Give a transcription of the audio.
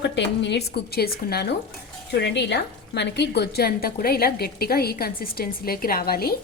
ఒక 10 minutes cook చేసుకున్నాను. చూడండి, ఇలా మనకి గొజ్జు అంతా కూడా ఇలా గట్టిగా ఈ కన్సిస్టెన్సీలోకి రావాలి.